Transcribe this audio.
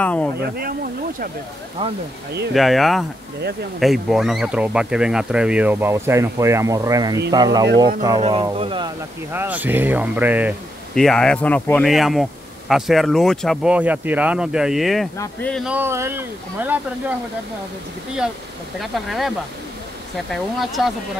Allá hacíamos lucha, ve. ¿Dónde? Allí, de allá. De allá hacíamos. Ey, vos, nosotros va que ven atrevidos, va. O sea, ahí nos podíamos reventar la boca, va. La quijada. Sí, hombre. Y a eso nos poníamos a hacer luchas, vos, y a tirarnos de allí. La piel, no, él, como él aprendió desde chiquitillo, pegar al revés, va. Se pegó un hachazo por